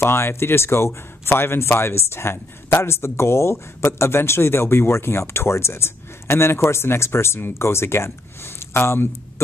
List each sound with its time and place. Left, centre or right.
0.0 s speech: left